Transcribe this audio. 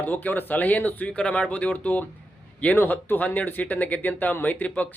Okay, ಅವರ ಸಲಹೆಯನ್ನು ಸ್ವೀಕಾರ ಮಾಡ್ಬೋದು ಹೊರತು ಏನು 10-12 ಸೀಟನ್ನು ಗೆದ್ದಂಥ ಮೈತ್ರಿ ಪಕ್ಷ.